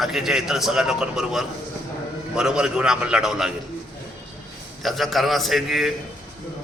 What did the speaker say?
बाकीच्या इतर सगळ्या लोकांबरोबर बरोबर घेऊन आम्हाला लढावं लागेल. त्याचं कारण असं आहे की.